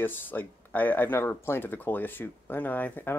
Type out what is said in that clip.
Like, I've never planted a coleus shoot. No, I don't.